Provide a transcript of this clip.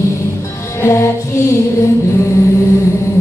และที่อื่นๆ